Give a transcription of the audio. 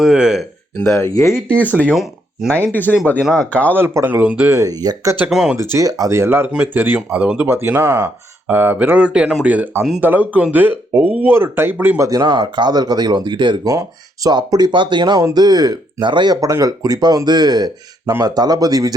இந்த 80ஸ்லேயும் 90ஸ்லேயும் பார்த்தீங்கன்னா காதல் படங்கள் வந்து எக்கச்சக்கமாக வந்துச்சு. அது எல்லாருக்குமே தெரியும். அதை வந்து பார்த்தீங்கன்னா விரல் விட்டு எண்ண முடியாது. அந்த அளவுக்கு வந்து ஒவ்வொரு டைப்லேயும் பார்த்தீங்கன்னா காதல் கதைகள் வந்துக்கிட்டே இருக்கும். ஸோ அப்படி பார்த்தீங்கன்னா வந்து நிறைய படங்கள், குறிப்பாக வந்து நம்ம தளபதி விஜய்.